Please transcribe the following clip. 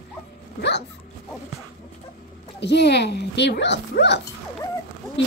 Ruff. Ja, det er ruff, ruff.